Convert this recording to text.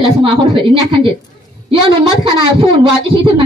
Lasumaa horfe inni akkan jedhe. Yoon uummata kanaaf fuun waaqi ishiitiin.